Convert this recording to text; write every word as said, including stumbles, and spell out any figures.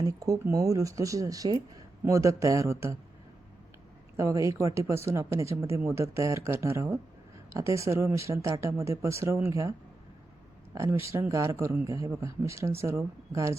आणि खूप मऊ लुसलुशीत असे मोदक तयार होतात. तर बघा, एक वाटीपासून आपण याच्यामध्ये मोदक तयार करणार आहोत. आता हे सर्व मिश्रण ताटामध्ये पसरवून घ्या आणि मिश्रण गार करून घ्या. हे बघा, मिश्रण सर्व गार.